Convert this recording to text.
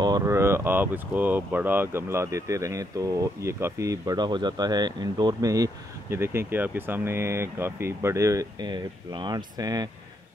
और आप इसको बड़ा गमला देते रहें तो ये काफ़ी बड़ा हो जाता है इंडोर में ही। ये देखें कि आपके सामने काफ़ी बड़े प्लांट्स हैं।